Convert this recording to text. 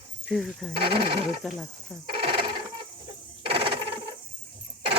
ते काय वर धरूचा लागता.